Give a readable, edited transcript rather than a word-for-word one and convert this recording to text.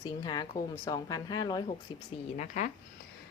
สิงหาคม 2564 นะคะ